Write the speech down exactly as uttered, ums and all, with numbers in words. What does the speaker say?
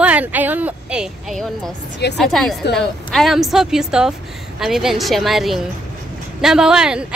One, I almost, eh, I almost. You're so pissed Hata now, off. I am so pissed off. I'm even shimmering. Number one,